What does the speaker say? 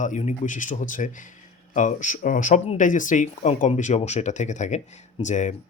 Unique বৈশিষ্ট্য হচ্ছে, সব ডাইজেস্টেই কম বেশি অবশ্যই এটা থেকে থাকে যে।